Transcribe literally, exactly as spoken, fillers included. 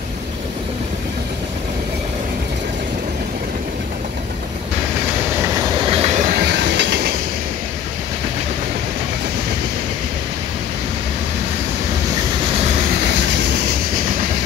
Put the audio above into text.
(no speech)